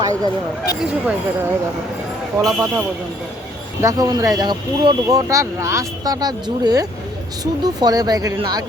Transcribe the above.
পাইকারি হয়, কিছু পাইকারি হয়। দেখো কলা পাতা পর্যন্ত। দেখো বন্ধুরা, এই দেখো পুরো গোটা রাস্তাটা জুড়ে শুধু ফলের পাইকারি না।